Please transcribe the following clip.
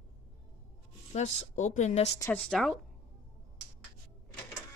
Let's open, let's test out.